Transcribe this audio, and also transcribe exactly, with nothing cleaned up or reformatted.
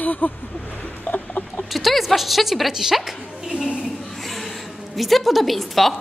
Czy to jest wasz trzeci braciszek? Widzę podobieństwo.